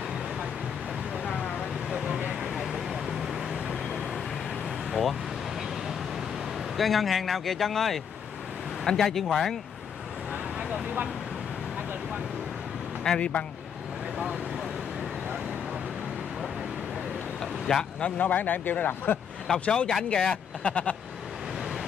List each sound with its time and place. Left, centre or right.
1.9 s vehicle: centre
6.8 s speech: centre
10.3 s vehicle: right
13.0 s speech: centre
17.4 s vehicle: centre
18.0 s speech: left
19.6 s speech: left